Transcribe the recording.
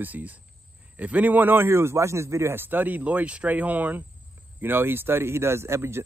If anyone on here who's watching this video has studied Lloyd Strayhorn, you know, he does